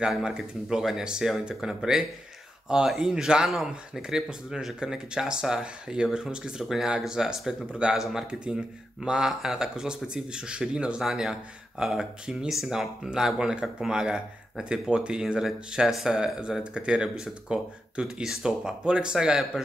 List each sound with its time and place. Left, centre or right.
0.7 s speech: centre
11.0 s speech: centre
15.9 s speech: centre
16.3 s speech: centre
18.0 s speech: centre